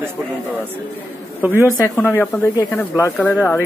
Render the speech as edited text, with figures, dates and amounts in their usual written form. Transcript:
পর্যন্ত আছে। তো ভিউয়ার্স, এখন আমি আপনাদেরকে এখানে ব্ল্যাক কালারের।